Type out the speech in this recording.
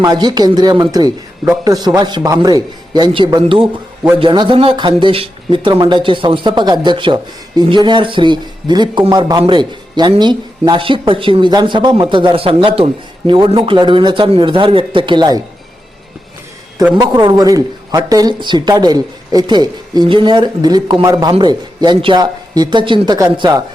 माजी केंद्रीय मंत्री डॉक्टर सुभाष भामरे यांचे बंधू व जनधन खानदेश मित्रमंडळाचे संस्थापक अध्यक्ष इंजिनियर श्री दिलीप कुमार भामरे यांनी नाशिक पश्चिम विधानसभा मतदारसंघातून निवडणूक लढविण्याचा निर्धार व्यक्त केला आहे. त्र्यंबक रोडवरील हॉटेल सिटाडेल येथे इंजिनियर दिलीप कुमार भामरे यांच्या हितचिंतकांचा.